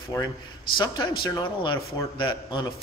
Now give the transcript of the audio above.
For him. Sometimes they're not all that unaffordable.